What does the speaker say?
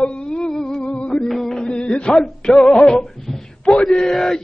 은근히 살펴 보지.